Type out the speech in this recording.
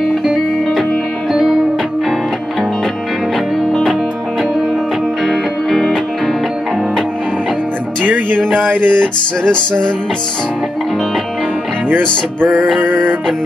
And dear United Citizens, in your suburban